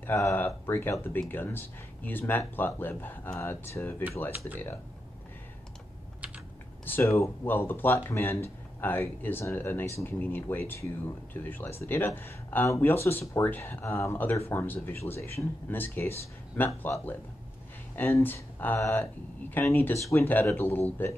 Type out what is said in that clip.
break out the big guns, use matplotlib to visualize the data. So while the plot command is a nice and convenient way to visualize the data, we also support other forms of visualization, in this case, matplotlib. And you kind of need to squint at it a little bit.